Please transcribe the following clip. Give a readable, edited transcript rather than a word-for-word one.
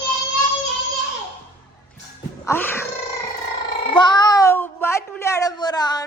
Wow, பாட் விளையாட போறான்.